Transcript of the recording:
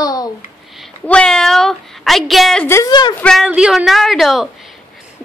Well, I guess this is our friend Leonardo.